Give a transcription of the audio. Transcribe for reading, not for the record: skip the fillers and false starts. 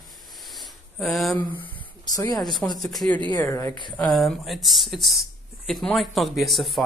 So yeah, I just wanted to clear the air. Like, it might not be SFI.